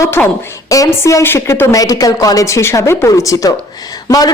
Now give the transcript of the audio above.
প্রথম এমসিআই স্বীকৃত medical college হিসাবে পরিচিত।